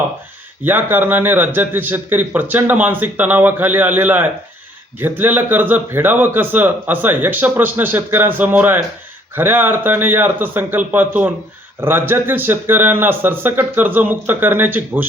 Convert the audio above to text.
या कारणाने राज्यातील शेतकरी प्रचंड मानसिक तणावाखाली आलेला आहे. घेतलेलं कर्ज फेडावं कसं असा यक्ष प्रश्न शेतकऱ्यांसमोर आहे. खऱ्या अर्थाने या अर्थसंकल्पातून राज्यातील शेतकऱ्यांना सरसकट कर्जमुक्त करण्याची घोषणा.